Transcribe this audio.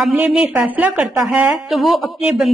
मामले में फैसला करता है तो वो अपने।